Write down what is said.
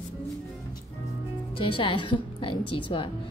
接下来它已经挤出来。